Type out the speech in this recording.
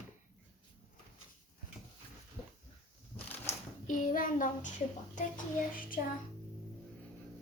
I będą trzy patyki jeszcze.